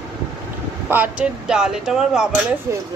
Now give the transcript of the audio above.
পাটের ডাল, এটা আমার বাবানের ফেভারিট।